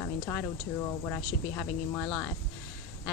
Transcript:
I'm entitled to or what I should be having in my life.